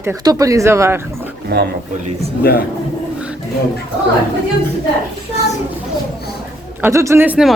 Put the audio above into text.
Хто полізе вверх? Мама полізе. Да. А тут вниз нема.